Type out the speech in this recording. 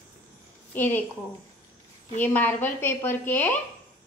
ये देखो, ये मार्बल पेपर के।